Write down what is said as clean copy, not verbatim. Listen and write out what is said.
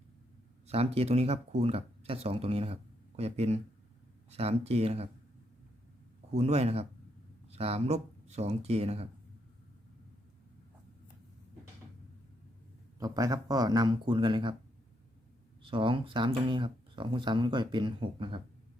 3j ตรงนี้ครับคูณกับ z 2ตรงนี้นะครับ ก็จะเป็น 3j นะครับ คูณด้วยนะครับ3ลบ 2j นะครับ ต่อไปครับก็นำคูณกันเลยครับ2 3ตรงนี้ครับ2คูณ3ตรงนี้ก็จะเป็น6นะครับ